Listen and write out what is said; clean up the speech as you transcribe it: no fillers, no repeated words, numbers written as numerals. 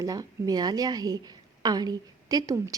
मिळाले आहे आणि ते तुमच्या.